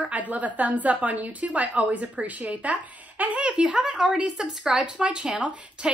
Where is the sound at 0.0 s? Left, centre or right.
Right.